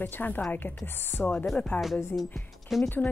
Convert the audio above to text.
به چند تا حرکت ساده بپردازیم که می‌تونه.